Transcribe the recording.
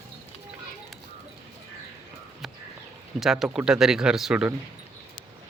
जातो कुठंतरी घर सोडून.